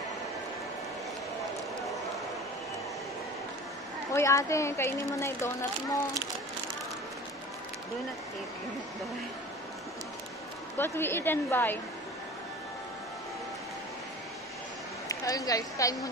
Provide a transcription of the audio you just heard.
Hoy ate, kainin mo na yung donut mo. Do not eat, do not buy. But we eat and buy. Ayun guys, kain muna.